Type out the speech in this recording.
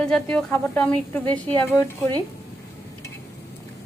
জাতীয় খাবারটা আমি একটু বেশি অ্যাভয়েড করি।